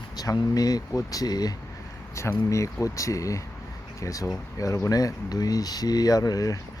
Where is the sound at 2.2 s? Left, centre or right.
Left.